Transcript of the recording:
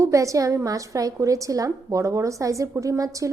ব্যাচে আমি মাছ ফ্রাই করেছিলাম, বড় বড় সাইজের পুঁটি মাছ ছিল।